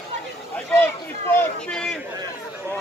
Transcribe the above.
Ai vostri posti!